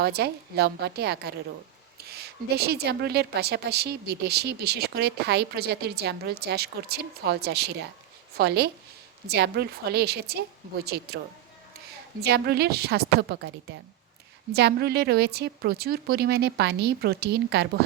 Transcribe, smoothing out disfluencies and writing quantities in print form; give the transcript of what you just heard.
যায় লম্বাটে আকারেরও। দেশি জামরুলের পাশাপাশি বিদেশি, বিশেষ করে থাই প্রজাতির জামরুল চাষ করছেন ফল চাষিরা। ফলে জামরুল ফলে এসেছে বৈচিত্র্য। জামরুলের স্বাস্থ্যোপকারিতা। জামরুলে রয়েছে প্রচুর পরিমাণে পানি, প্রোটিন, কার্বোহাইড্রেট।